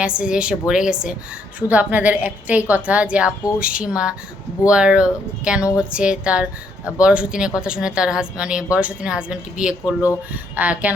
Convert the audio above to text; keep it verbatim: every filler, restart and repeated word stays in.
Message এসে ভরে গেছে। শুধু আপনাদের একটাই কথা যে আপু, সীমা বুয়ার কেন হচ্ছে তার বড় সতীনের কথা শুনে তার হাজ মানে বড় সতীনের হাজব্যান্ডকে বিয়ে করলো কেন?